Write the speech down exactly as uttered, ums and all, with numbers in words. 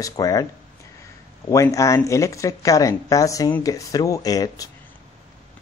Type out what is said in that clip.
Squared. When an electric current passing through it.